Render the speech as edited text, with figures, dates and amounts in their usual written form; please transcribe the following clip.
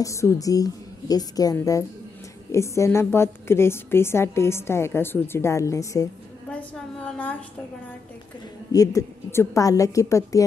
सूजी इसके अंदर, इससे ना बहुत क्रिस्पी सा टेस्ट आएगा सूजी डालने से। बस मैं नाश्ता बना टेक रही हूँ। ये जो पालक की पत्तियाँ।